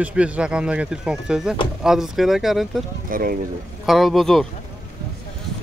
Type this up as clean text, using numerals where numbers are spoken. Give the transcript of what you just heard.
5 raqamlarga telefon qilsangizlar. Adres qayerda aka, orientir? Qorovulbozor. Qorovulbozor.